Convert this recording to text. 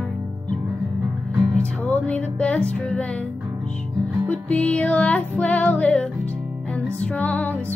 They told me the best revenge would be a life well lived and the strongest.